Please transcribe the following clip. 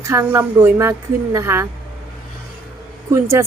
คั่งร่ำรวยมากขึ้นนะคะ คุณจะ